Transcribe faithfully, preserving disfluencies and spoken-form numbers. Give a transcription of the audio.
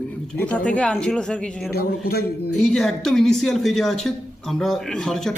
কোথা থেকে আনছিল স্যার কিছু? এটা কোথায়? এই যে একদম ইনিশিয়াল ফেজে আছে, আমরা সাড়ে চারটে।